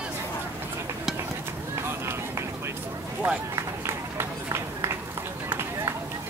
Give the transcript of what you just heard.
Play.